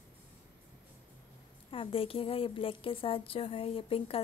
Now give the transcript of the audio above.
आप देखिएगा ये ब्लैक के साथ जो है ये पिंक कलर।